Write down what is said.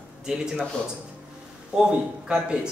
Делите на процент. Ови K5.